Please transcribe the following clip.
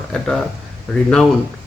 এটা ৰিনাউণ্ড।